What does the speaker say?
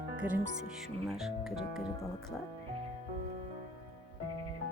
Grimsi şunlar, gri gri balıklar.